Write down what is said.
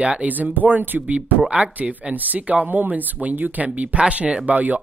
That it's important to be proactive and seek out moments when you can be passionate about your